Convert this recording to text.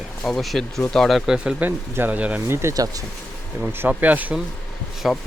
অবশ্যই দ্রুত অর্ডার করে ফেলবেন যারা যারা নিতে চাচ্ছেন, এবং শপে আসুন। শপে।